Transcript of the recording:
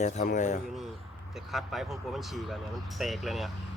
จะทำไงอ่ะ อยู่นี่แต่คัดไปผมกลัวมันฉีกอะเนี่ยมันแตกเลยเนี่ย